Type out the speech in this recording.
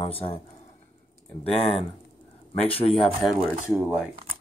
What I'm saying? And then make sure you have headwear too. Like,